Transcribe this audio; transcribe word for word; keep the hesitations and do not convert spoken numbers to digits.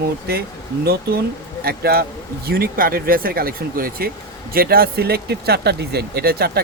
মুহূর্তে নতুন একটা ইউনিক পার্টি ড্রেসের কালেকশন করেছি, যেটা সিলেক্টিভ চারটা ডিজাইন, এটা চারটা।